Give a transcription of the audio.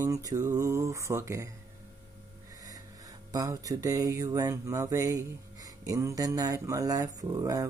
To forget about today you went my way. In the night my life forever.